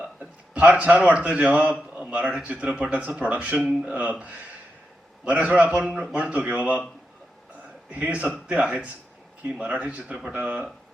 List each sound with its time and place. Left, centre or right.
0.0 s speech: centre
3.9 s speech: centre
7.9 s speech: centre